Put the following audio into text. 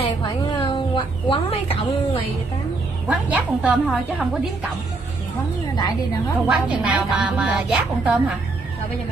Này khoảng quấn mấy cọng mì Tám? Quấn giá con tôm thôi chứ không có điếm cộng. Quấn đại đi nào hết. Còn quấn chừng nào mà giá con tôm hả? Rồi bây giờ.